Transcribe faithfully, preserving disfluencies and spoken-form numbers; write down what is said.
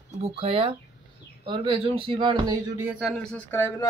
भूखा या। और वे जुन सी बाण नहीं जुड़ी है, चैनल सब्सक्राइब ना।